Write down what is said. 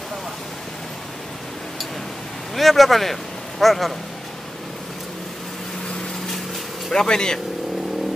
Ini berapa nih? Berapa ininya?